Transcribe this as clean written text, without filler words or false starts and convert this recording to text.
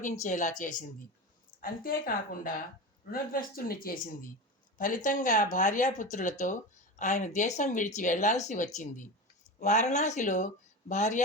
చేసింది. అంతేకాకుండా రుణగ్రస్తుణ్ణి చేసింది. ఫలితంగా భార్యాపుత్రులతో ఆయన దేశం విడిచి వెళ్లాల్సి వచ్చింది. వారణాసిలో భార్యా.